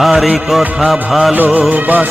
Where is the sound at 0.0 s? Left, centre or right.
Centre.